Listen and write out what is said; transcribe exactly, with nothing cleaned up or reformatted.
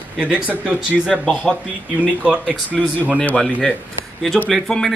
ये देख सकते हो चीजें बहुत ही यूनिक और एक्सक्लूसिव होने वाली है। ये जो प्लेटफॉर्म मैंने